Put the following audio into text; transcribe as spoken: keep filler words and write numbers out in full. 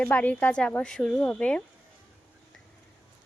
বাড়ির কাজ আবার শুরু হবে।